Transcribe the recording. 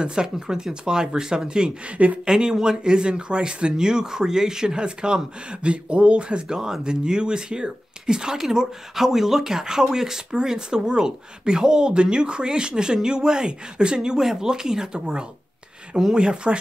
In 2 Corinthians 5, verse 17, if anyone is in Christ, the new creation has come. The old has gone. The new is here. He's talking about how we look at, how we experience the world. Behold, the new creation, there's a new way. There's a new way of looking at the world. And when we have fresh